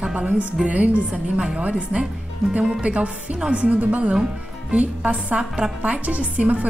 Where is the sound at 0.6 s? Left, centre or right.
Right.